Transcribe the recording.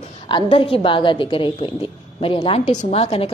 అందరికీ బాగా దగ్గరైపోయింది. మరి అలాంటి సుమా కనక.